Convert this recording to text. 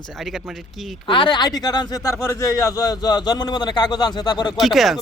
ID card মানে কি? আরে আইডি কার্ড আনছে, তারপরে যে জন্ম নিবন্ধনের কাগজ আনছে, তারপরে কি কই?